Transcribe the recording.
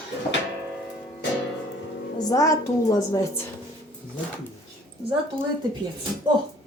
Затула зветься. Затулити п'єць. О!